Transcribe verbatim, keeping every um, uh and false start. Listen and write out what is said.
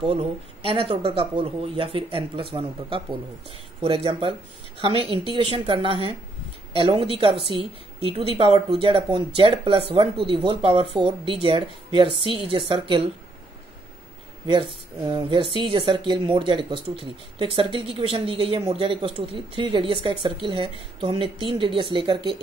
पोल हो, nth order का पोल हो या फिर N plus one order का पोल हो। फॉर एग्जाम्पल हमें इंटीग्रेशन करना है along the curve C e to the power two z upon z plus one to the whole power four dz, where C is a circle, where uh, where C is a circle mod z equals to three। तो एक circle की equation दी गई है mod z equals to three, three radius का एक circle है, तो हमने तीन रेडियस लेकर के।